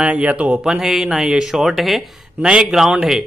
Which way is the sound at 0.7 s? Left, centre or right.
Centre.